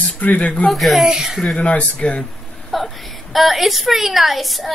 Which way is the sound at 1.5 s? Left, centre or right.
Left.